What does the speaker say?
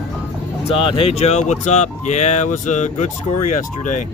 It's odd. Hey, Joe, what's up? Yeah, it was a good score yesterday.